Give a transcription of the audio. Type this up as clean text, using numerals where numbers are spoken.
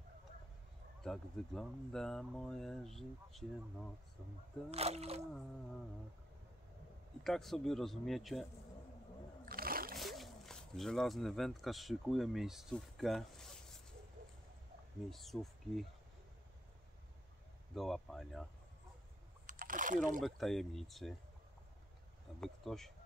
Tak wygląda moje życie nocą, tak. I tak sobie, rozumiecie, żelazny wędkarz szykuje miejscówki do łapania. Taki rąbek tajemnicy, aby ktoś